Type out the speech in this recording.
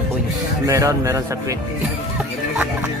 Meron sa tweet.